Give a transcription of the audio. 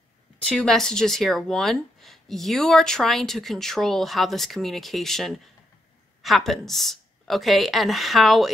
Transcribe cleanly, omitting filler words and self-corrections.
Two messages here. One, you are trying to control how this communication happens, okay, and how